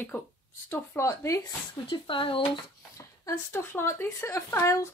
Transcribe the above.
Pick up stuff like this, which are fails, and stuff like this that are fails.